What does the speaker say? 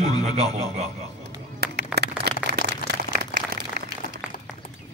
लगा होगा।